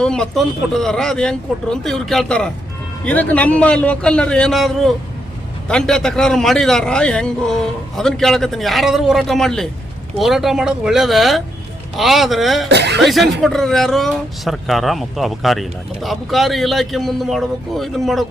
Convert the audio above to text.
ಮತ್ತೊಂದು ಕೊಟ್ಟಿದಾರ, ಅದು ಹೆಂಗೆ ಕೊಟ್ಟರು ಅಂತ ಇವ್ರು ಕೇಳ್ತಾರ. ಇದಕ್ಕೆ ನಮ್ಮ ಲೋಕಲ್ನವ್ರು ಏನಾದರೂ ತಂಟೆ ತಕರಾರು ಮಾಡಿದಾರ ಹೆಂಗು ಅದನ್ನ ಕೇಳಕತ್ತೀನಿ. ಯಾರಾದರೂ ಹೋರಾಟ ಮಾಡಲಿ, ಹೋರಾಟ ಮಾಡೋದು ಒಳ್ಳೇದೇ. ಆದರೆ ಲೈಸೆನ್ಸ್ ಕೊಟ್ಟರು ಯಾರು? ಸರ್ಕಾರ ಮತ್ತು ಅಬಕಾರಿ ಇಲಾಖೆ. ಮತ್ತು ಅಬಕಾರಿ ಇಲಾಖೆ ಮುಂದೆ ಮಾಡಬೇಕು, ಇದನ್ನ ಮಾಡಬೇಕು.